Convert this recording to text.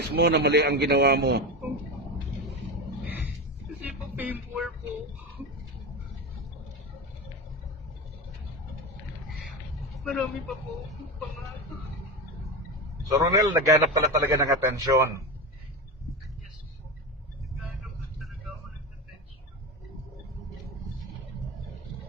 Mo na mali ang ginawa mo. Kasi po favor po. Marami pa po akong pangarap. So Ronel, naghanap pala talaga ng atensyon. Yes po. Naghanap lang talaga ako ng attention.